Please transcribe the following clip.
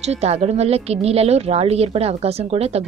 తాగడం వల్ల కిడ్నీలలో రాళ్లు ఏర్పడే అవకాశం కూడా తగ్గుతుంది.